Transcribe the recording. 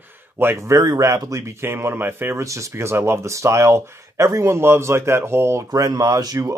Like, very rapidly became one of my favorites just because I love the style. Everyone loves, like, that whole Gren Maju